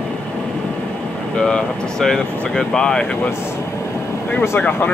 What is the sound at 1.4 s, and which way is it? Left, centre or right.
Speech, centre.